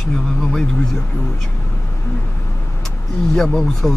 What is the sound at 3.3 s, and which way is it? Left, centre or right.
Speech, centre.